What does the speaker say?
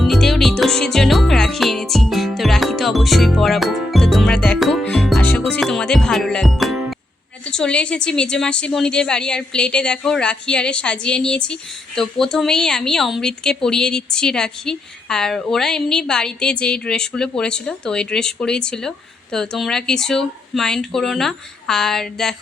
এমনিতেও ঋতশ্রীর জন্য রাখি এনেছি, তো রাখি তো অবশ্যই পরাবো। তো তোমরা দেখো, আশা করছি তোমাদের ভালো লাগবে। আমরা তো চলে এসেছি মেজো মাসিমণিদের বাড়ি, আর প্লেটে দেখো রাখি আরে সাজিয়ে নিয়েছি। তো প্রথমেই আমি অমৃতকে পরিয়ে দিচ্ছি রাখি। আর ওরা এমনি বাড়িতে যেই ড্রেসগুলো পরেছিল তো ওই ড্রেস পরেই ছিল, তো তোমরা কিছু মাইন্ড করো না। আর দেখো।